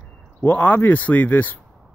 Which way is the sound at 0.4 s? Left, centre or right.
Left.